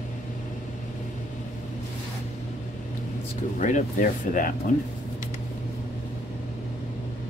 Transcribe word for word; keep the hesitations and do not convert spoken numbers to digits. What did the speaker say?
Let's go right up there for that one.